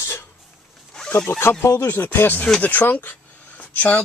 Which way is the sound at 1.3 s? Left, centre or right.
Left.